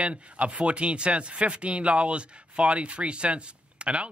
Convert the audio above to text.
Up 14 cents, $15.43 an ounce.